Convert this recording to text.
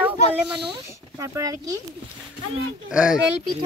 বলে মানুষ। তারপর আর কি তেল পিঠা।